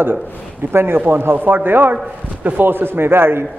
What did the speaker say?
Other. Depending upon how far they are, the forces may vary.